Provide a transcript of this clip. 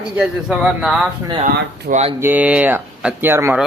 વાગી ગયા છે સવારના 8 ને 8 વાગે. અત્યારમાં.